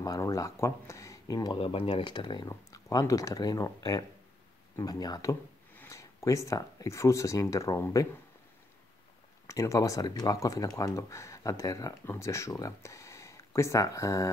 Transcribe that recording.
Mano l'acqua in modo da bagnare il terreno. Quando il terreno è bagnato, il flusso si interrompe e non fa passare più acqua fino a quando la terra non si asciuga. Questa